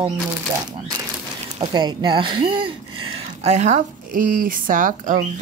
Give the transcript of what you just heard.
I'll move that one. Okay, now I have a sack of